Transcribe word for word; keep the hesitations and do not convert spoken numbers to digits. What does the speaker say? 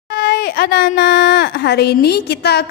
Hai anak-anak, hari ini kita